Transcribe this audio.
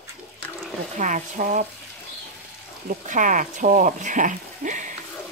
ลูกค้าชอบ ลูกค้าชอบนะ